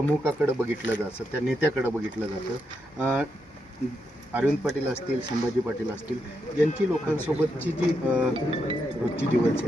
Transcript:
प्रमुखाकडे बघितलं जातं, त्या नेत्याकडे बघितलं जातं. अरविंद पाटील असतील, संभाजी पाटील असतील, यांची लोकांसोबतची जी रोजची जीवनशैली.